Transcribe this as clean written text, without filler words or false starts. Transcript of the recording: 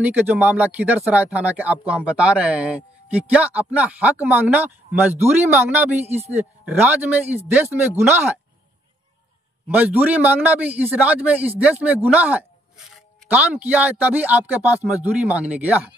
के जो मामला खिजरसराय थाना के आपको हम बता रहे हैं कि क्या अपना हक मांगना, मजदूरी मांगना भी इस राज्य में, इस देश में गुनाह है? मजदूरी मांगना भी इस राज्य में, इस देश में गुनाह है? काम किया है तभी आपके पास मजदूरी मांगने गया है।